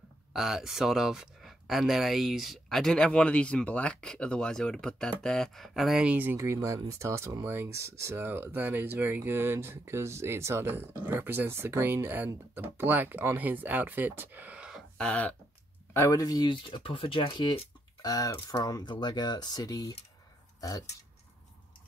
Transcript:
Sort of. And then I didn't have one of these in black, otherwise I would have put that there. And I am using Green Lantern's torso and legs, so that is very good, because it sort of represents the green and the black on his outfit. I would have used a puffer jacket from the Lego City.